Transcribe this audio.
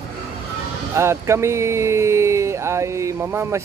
At kami ay mamamasyal.